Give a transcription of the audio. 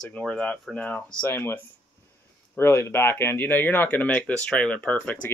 Ignore that for now. Same with really the back end. You know, you're not going to make this trailer perfect to